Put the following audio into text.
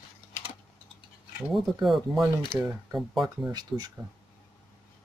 Вот такая вот маленькая компактная штучка.